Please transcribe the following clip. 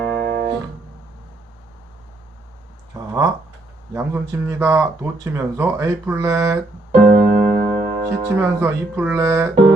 자, 양손 칩니다. 도 치면서 A 플랫, C 치면서 E 플랫.